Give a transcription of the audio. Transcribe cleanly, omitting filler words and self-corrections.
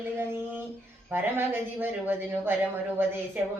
നീ. പരമഗതി വരുവതിനു പരമൊരുപദേശവും.